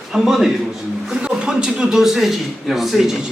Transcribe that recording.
한 번에 이루어지는. 그러니까 펀치도 더 세지. 예, 맞습니다. 세지지.